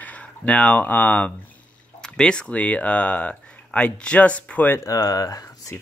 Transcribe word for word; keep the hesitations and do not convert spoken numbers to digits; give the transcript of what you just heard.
Now, um, basically, uh, I just put, uh, let's see.